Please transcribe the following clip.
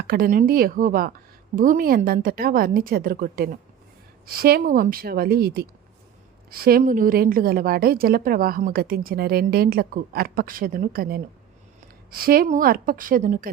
అక్కడ నుండి యెహోవా భూమి అందంతటా వారిని చెదరగొట్టెను. షేము వంశావళి ఇది. షేము 100 ఏండ్లు గలవాడై జలప్రవాహము గతించిన 2 ఏండ్లకు అర్పక్షదును కనెను. షేము అర్పక్షదును.